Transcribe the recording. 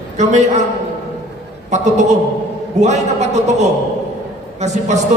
Kami ang patotoo, buhay na patotoo na si Pastor.